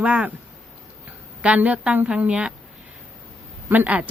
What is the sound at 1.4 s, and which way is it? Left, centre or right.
Speech, right.